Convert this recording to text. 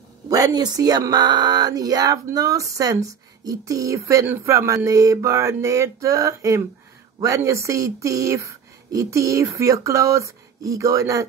When you see a man, he have no sense. He thiefing from a neighbor near to him. When you see thief, he thief your clothes, he going and